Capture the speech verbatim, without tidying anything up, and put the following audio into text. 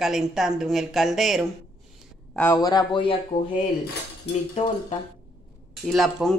Calentando en el caldero. Ahora voy a coger mi torta y la pongo.